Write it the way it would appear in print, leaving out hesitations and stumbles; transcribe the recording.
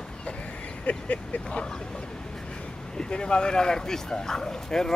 Tiene madera de artista.